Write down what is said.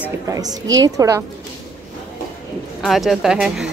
इसकी प्राइस। ये थोड़ा आ जाता है।